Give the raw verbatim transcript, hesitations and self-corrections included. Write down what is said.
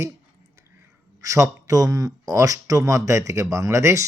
সপ্তম অষ্টম অধ্যায় থেকে বাংলাদেশ।